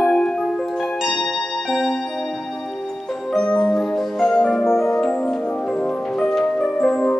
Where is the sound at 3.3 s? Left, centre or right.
Left.